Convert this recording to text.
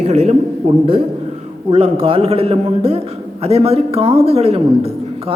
களிலும் உண்டு, உள்ளங்கால்களிலும் உண்டு, அதே மாதிரி காதுகளிலும் உண்டு.